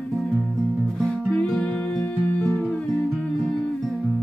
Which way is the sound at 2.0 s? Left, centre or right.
Left.